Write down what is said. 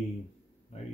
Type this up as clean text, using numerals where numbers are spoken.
90.